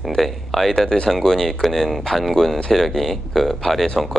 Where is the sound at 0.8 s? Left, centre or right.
Centre.